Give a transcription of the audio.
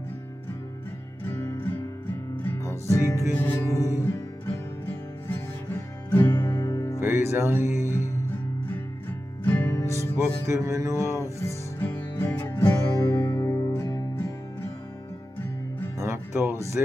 Al zieken nie, peis aan je, spokt er mijn hoofd. En ik toch.